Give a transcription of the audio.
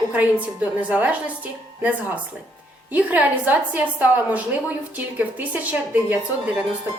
Українців до незалежності не згасли. Їх реалізація стала можливою тільки в 1995.